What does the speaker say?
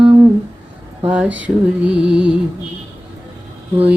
পাশুরি। ওই।